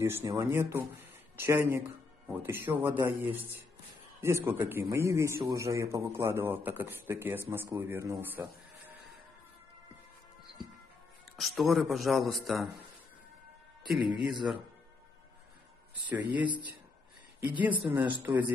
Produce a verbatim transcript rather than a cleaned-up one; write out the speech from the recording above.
Лишнего нету. Чайник, вот еще вода есть. Здесь кое-какие мои вещи уже я повыкладывал, так как все-таки я с Москвы вернулся. Шторы, пожалуйста, телевизор, все есть. Единственное, что здесь